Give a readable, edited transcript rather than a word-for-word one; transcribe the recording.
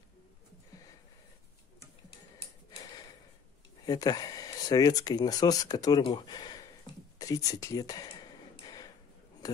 Это советский насос, которому 30 лет.